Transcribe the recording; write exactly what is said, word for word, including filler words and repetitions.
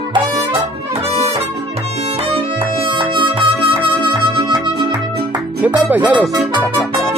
¿Qué tal, paisanos?